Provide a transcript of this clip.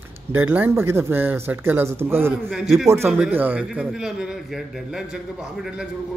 Deadline बा कितें set केला आसा तुमकां रिपोर्ट सबमीट? दिला डेडलायन सांगता, आमी डेडलायन.